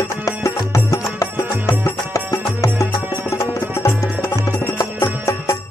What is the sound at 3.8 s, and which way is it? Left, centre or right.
Music, left.